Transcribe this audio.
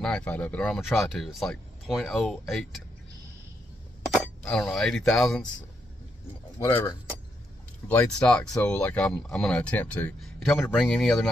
Knife out of it, or I'm gonna try to. It's like 0.08, I don't know, 80 thousandths, whatever. Blade stock. So like I'm gonna attempt to. He told me to bring any other knife.